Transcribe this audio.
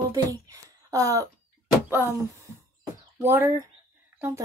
Will be water. Don't.